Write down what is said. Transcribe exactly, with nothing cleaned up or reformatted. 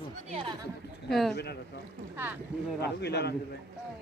ओ।